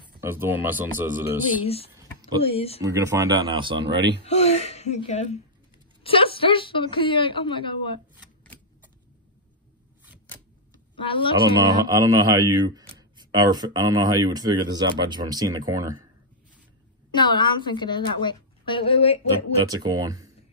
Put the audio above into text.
That's the one my son says it is. Please. Please. We're going to find out now, son. Ready? Okay. So stressful because you're like, oh my god, what? I don't know how you would figure this out by just from seeing the corner. No, I don't think it is that way. Wait. That's a cool one.